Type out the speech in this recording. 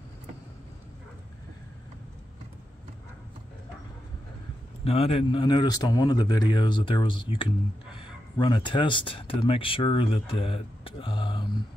Now I noticed on one of the videos that you can run a test to make sure that that